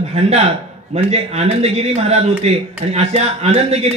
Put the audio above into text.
भांडार म्हणजे आनंदगिरी महाराज होते. आणि अशा आनंदगिरी.